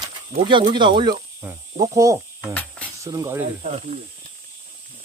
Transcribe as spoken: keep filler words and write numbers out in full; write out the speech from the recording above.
모기향 여기다 올려 네. 놓고 쓰는 거 알려드려요.